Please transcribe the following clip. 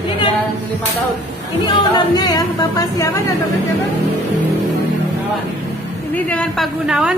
Ini 5 tahun. Ini ownernya ya, Bapak siapa dan Bapak siapa? Gunawan. Ini dengan Pak Gunawan.